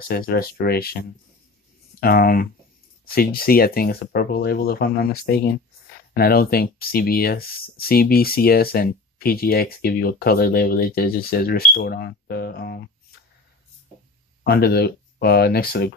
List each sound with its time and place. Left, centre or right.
0.1 s speech: left
2.0 s speech: left
14.4 s speech: left